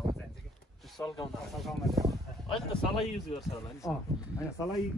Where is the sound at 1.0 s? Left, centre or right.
Centre.